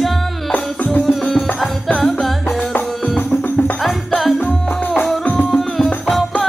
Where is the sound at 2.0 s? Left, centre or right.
Centre.